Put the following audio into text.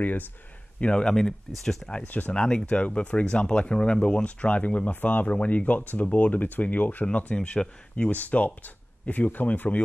You know, I mean, it's just an anecdote, but for example, I can remember once driving with my father, and when you got to the border between Yorkshire and Nottinghamshire, you were stopped. If you were coming from